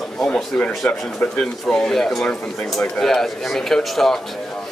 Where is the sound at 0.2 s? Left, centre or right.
Centre.